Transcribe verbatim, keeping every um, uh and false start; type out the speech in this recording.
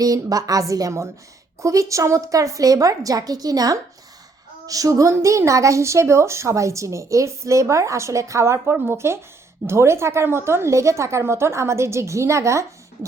বা আজি লেমন। খুবই চমৎকার ফ্লেভার, যাকে কিনা সুগন্ধি নাগা হিসেবেও সবাই চিনে। এর ফ্লেভার আসলে খাওয়ার পর মুখে ধরে থাকার মতন, লেগে থাকার মতন। আমাদের যে ঘি নাগা।